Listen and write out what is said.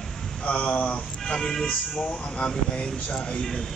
Kami mismo, ang aming ahensya ay